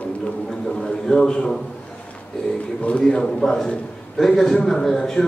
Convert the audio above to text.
Un documento maravilloso que podría ocuparse. Pero hay que hacer una redacción.